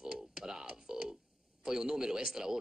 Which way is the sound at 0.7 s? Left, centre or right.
Right.